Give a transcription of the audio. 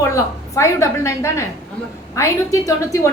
போடலாம். 599 தானே? 599.